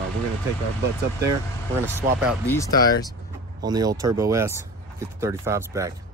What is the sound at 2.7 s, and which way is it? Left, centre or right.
Speech, left.